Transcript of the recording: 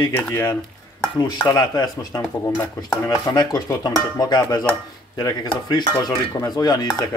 Még egy ilyen plusz saláta, ezt most nem fogom megkóstolni, mert ezt már megkóstoltam csak magába, ez a gyerekek, ez a friss bazsalikom, ez olyan ízeket.